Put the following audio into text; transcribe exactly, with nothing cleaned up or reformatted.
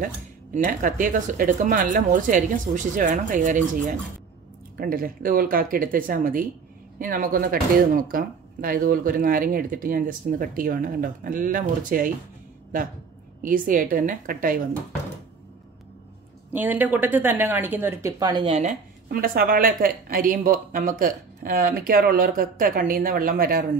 പിന്നെ കത്തിയൊക്കെ എടുക്കുമ്പോൾ നല്ല മൂർച്ചയായിരിക്കും, സൂക്ഷിച്ച് വേണം കൈകാര്യം ചെയ്യാൻ. കണ്ടില്ലേ, ഇതുപോൽക്കാക്കി എടുത്തുവെച്ചാൽ മതി. ഇനി നമുക്കൊന്ന് കട്ട് ചെയ്ത് നോക്കാം. ഇതാ ഇതുപോൽക്കൊരു നാരങ്ങ എടുത്തിട്ട് ഞാൻ ജസ്റ്റ് ഒന്ന് കട്ട് ചെയ്യുവാണ്. കണ്ടോ, നല്ല മൂർച്ചയായി. ഇതാ ഈസി ആയിട്ട് തന്നെ കട്ടായി വന്നു. ഇനി ഇതിന്റെ കൂട്ടത്തിൽ തന്നെ കാണിക്കുന്ന ഒരു ടിപ്പാണ് ഞാൻ. നമ്മുടെ സവാളയൊക്കെ അരിയുമ്പോൾ നമുക്ക് മിക്കവാറും ഉള്ളവർക്കൊക്കെ കണ്ണിൽ നിന്ന് വെള്ളം വരാറുണ്ട്.